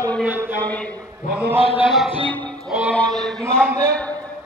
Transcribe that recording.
জমিয়তকে আমি ধন্যবাদ জানাচ্ছি, ওলামাদের, ইমামদের।